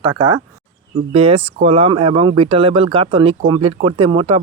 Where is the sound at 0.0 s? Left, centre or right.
Centre.